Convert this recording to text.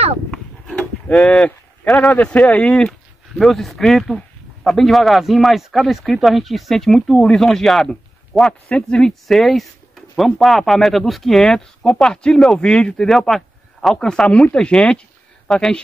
Quero agradecer aí meus inscritos. Tá bem devagarzinho, mas cada inscrito a gente se sente muito lisonjeado. 426, vamos para a meta dos 500. Compartilhe meu vídeo, entendeu? Para alcançar muita gente, para que a gente